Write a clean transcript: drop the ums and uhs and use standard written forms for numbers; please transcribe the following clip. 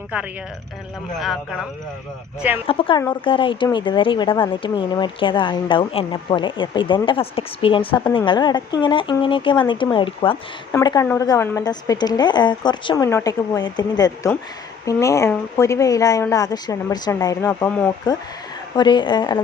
കറി എല്ലാം ആക്കണം. അപ്പോൾ കണ്ണൂർക്കാരായിട്ടും ഇതുവരെ ഇവിടെ വന്നിട്ട് മീൻ മേടിക്കാതെ ആളുണ്ടാവും എന്നെപ്പോലെ. അപ്പോൾ ഇതെന്റെ ഫസ്റ്റ് എക്സ്പീരിയൻസ്. അപ്പോൾ നിങ്ങൾ ഇടയ്ക്ക് ഇങ്ങനെയൊക്കെ വന്നിട്ട് മേടിക്കുക. നമ്മുടെ കണ്ണൂർ ഗവൺമെൻറ് ഹോസ്പിറ്റലിന്റെ കുറച്ച് മുന്നോട്ടേക്ക് പോയാൽ തന്നെ ഇതെത്തും. പിന്നെ പൊരി വെയിലായതുകൊണ്ട് ആകെ ക്ഷീണം പിടിച്ചിട്ടുണ്ടായിരുന്നു. അപ്പോൾ മോക്ക് ഒരു